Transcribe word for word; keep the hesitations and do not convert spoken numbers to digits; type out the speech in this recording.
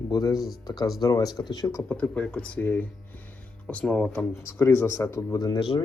Буде така здоровецька точилка по типу як оцієї. Основа там, скоріше за все, тут буде нержавійка.